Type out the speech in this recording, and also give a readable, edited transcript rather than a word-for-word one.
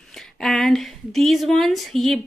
And these ones, ये।